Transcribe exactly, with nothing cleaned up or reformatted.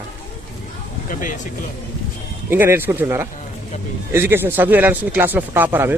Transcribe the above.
ఇంకా బేసిక్లో. ఇంకా నేర్చుకుంటున్నారా? ఇంకా బేసిక్. ఎడ్యుకేషన్, చదువు ఎలా వస్తుంది? క్లాస్లో టాపరా మీరు?